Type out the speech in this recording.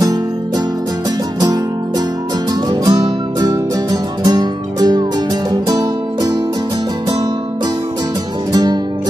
(no speech)